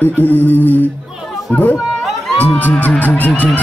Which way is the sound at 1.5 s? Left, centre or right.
Left.